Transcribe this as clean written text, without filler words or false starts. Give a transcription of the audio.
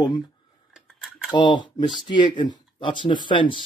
Are mistaken. That's an offence.